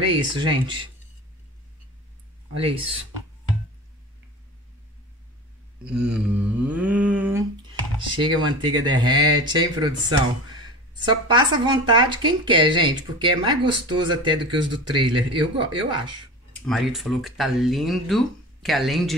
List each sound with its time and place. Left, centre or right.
0.1 s speech: centre
2.5 s speech: centre
5.9 s speech: centre
8.5 s speech: centre
16.6 s speech: centre